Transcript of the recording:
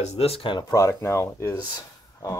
This kind of product now is